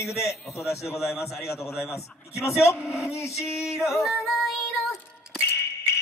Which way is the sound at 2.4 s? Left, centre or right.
Left.